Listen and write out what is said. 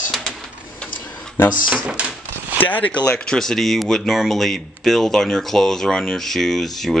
Now, static electricity would normally build on your clothes or on your shoes. You